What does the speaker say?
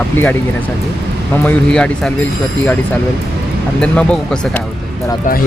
आपली गाडी घेण्यासाठी. मग मयूर ही गाडी चालवेल किंवा ती गाडी चालवेल आणि then मग बघू कसं काय होतं. तर आता हे.